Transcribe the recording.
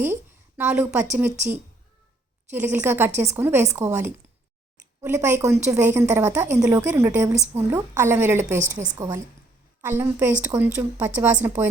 4 పచ్చిమిర్చి చిలికలుగా కట్ చేసుకొని వేసుకోవాలి. ఉల్లిపాయ కొంచెం వేగిన తర్వాత ఇందులోకి 2 టేబుల్ స్పూన్లు అల్లం వెల్లుల్లి పేస్ట్ వేసుకోవాలి. అల్లం పేస్ట్ కొంచెం పచ్చివాసన పోయిన.